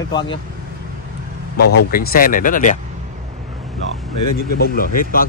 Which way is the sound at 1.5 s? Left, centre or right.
Left.